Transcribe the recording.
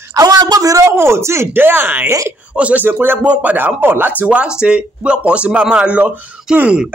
Àwọn agbófinró wọn ò tí ì dé àyín. Ó ṣeé ṣe kó yẹ pé wọ́n padà ń bọ̀ láti wá ṣe bí ọkọ̀ ṣe máa máa lọ.